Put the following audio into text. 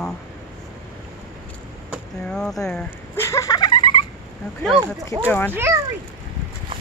They're all there. Okay, no, let's keep going. Jerry.